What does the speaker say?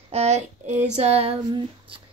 Is.